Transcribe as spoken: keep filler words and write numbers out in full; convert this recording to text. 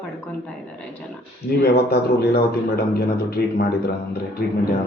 ಪಡ್ಕೊತಾ ಇದ್ದಾರೆ ಜನ. ನೀವು ಯಾವತ್ತಾದರೂ ಲೀಲಾವತಿ ಮೇಡಮ್ಗೆ ಏನಾದರೂ ಟ್ರೀಟ್ ಮಾಡಿದ್ರಾ? ಅಂದರೆ ಟ್ರೀಟ್ಮೆಂಟ್ ಏನಾದರೂ?